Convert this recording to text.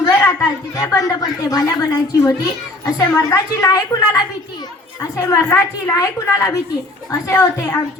उभे राहतात तिथे बंद पडते भल्या भल्यांची मती. असे मरणाची नाही कुणाला भीती, असे मरणाची नाही कुणाला भीती, असे होते आमचे.